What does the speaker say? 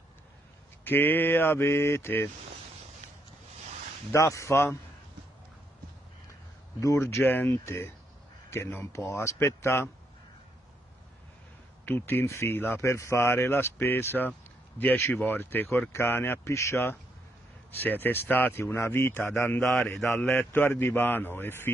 Che avete da fa' d'urgente che non può aspettà? Tutti in fila per fare la spesa, 10 volte cor cane a piscià. Siete stati una vita ad andare dal letto al divano e